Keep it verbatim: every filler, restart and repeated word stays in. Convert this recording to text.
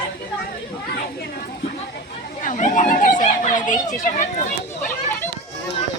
আমাদের এদিকে সব দেখছে সবাই।